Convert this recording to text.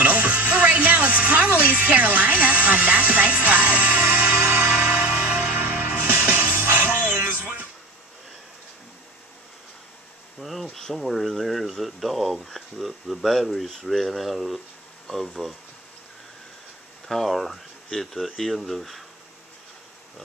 Over. But right now, it's Parmalee's Carolina on Nash Nights Live. Well, somewhere in there is that dog. The batteries ran out of power at the end of.